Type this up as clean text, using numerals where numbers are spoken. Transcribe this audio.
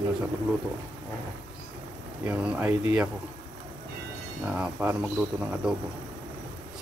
Sa pagluto. O yung idea ko na paano magluto ng adobo.